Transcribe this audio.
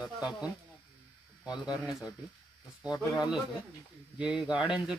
आता आपण कॉल करण्यासाठी तर स्पॉटवर आलो होतो. जे गाड्यांचं.